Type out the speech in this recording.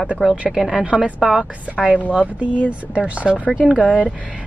The grilled chicken and hummus box. I love these. They're so freaking good.